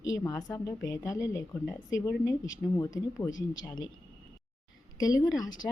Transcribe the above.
ఈ మాసంలో భేదాలు లేకుండా శివుడిని, విష్ణుమూర్తిని పూజించాలి. తెలుగు రాష్ట్ర.